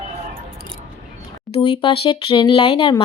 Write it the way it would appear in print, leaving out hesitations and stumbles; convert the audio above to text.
দুই পাশে train line আর।